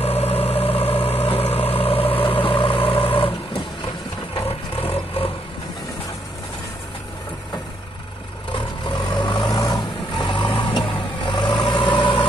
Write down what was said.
(no speech)